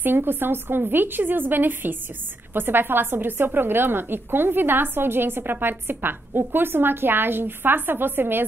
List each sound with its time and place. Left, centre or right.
0.0 s a woman's voice: right